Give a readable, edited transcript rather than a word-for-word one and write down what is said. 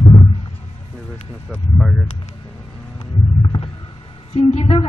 A ver si no se apaga. Sintiendo.